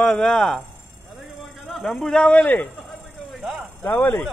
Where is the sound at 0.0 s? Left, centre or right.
Centre.